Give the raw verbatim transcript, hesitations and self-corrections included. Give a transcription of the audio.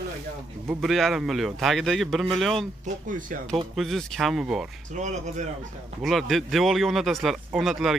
Bu bir yarim million. Tagidagi bir million to'qqiz yuz kam. to'qqiz yuz kami bor. Chiroyli qilib beramiz kam. Bular de- devorga o'rnatasizlar, o'rnatilar.